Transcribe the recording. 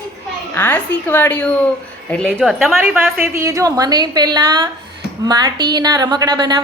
આ શીખવાડ્યું. એટલે જો તમારી પાસેથી જો મને પહેલાં માટીના રમકડા બનાવતા.